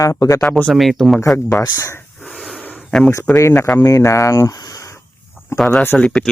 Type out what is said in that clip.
Pagkatapos namin itong maghagbas, ay mag-spray na kami ng para sa lipit.